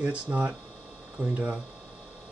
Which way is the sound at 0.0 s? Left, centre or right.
Right.